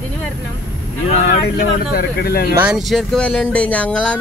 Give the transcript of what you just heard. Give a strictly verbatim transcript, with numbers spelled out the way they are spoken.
മനുഷ്യർക്ക് വില ഉണ്ട്, ഞങ്ങളാണ്.